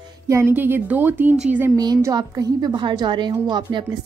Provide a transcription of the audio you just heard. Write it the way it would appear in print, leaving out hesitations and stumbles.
यानी कि ये 2-3 चीज़ें मेन जो आप कहीं पे बाहर जा रहे हो वो आपने अपने।